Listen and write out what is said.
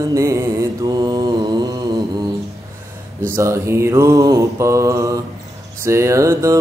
दूँ। ज़ाहिरों पा से अदब।